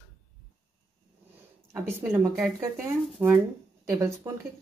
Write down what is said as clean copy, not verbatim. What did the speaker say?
अब इसमें नमक ऐड करते हैं 1 टेबलस्पून के।